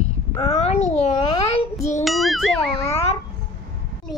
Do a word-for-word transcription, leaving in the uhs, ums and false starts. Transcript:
Onion, ginger.